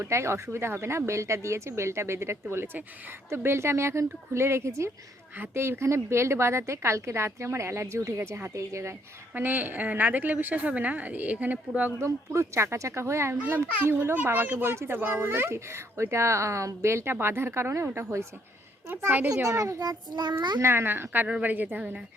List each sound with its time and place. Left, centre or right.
0.0 s a child's voice: right
9.3 s speech: right
11.9 s speech: right
13.8 s speech: right
19.3 s a child's voice: right
19.8 s a child's voice: right
20.6 s speech: right
21.2 s speech: centre